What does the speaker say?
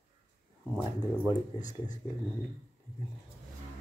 मार देवे बड़ी केस केस के।